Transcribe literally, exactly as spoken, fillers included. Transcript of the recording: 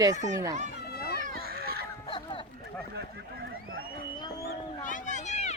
수민아.